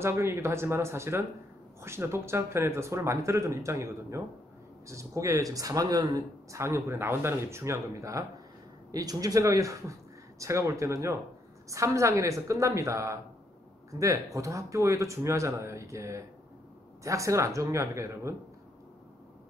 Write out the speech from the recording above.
작용이기도 하지만 사실은 훨씬 더 독자 편에 더 손을 많이 들어주는 입장이거든요. 그래서 지금 그게 지금 3학년, 4학년 군에 나온다는 게 중요한 겁니다. 이 중심생각이 여러분, 제가 볼 때는요, 3, 4학년에서 끝납니다. 근데 고등학교에도 중요하잖아요, 이게. 대학생은 안 중요합니까, 여러분?